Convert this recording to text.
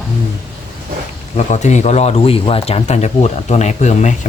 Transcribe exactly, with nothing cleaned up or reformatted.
อืม แล้วก็ที่นี่ก็รอดูอีกว่าอาจารย์ตันจะพูดตัวไหนเพิ่มไหมใช่